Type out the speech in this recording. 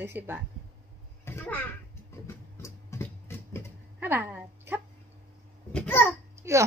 รือ 10 บาท 5 บาท 5 บาทครับ